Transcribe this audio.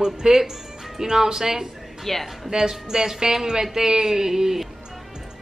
With Pip, you know what I'm saying? Yeah. That's family right there.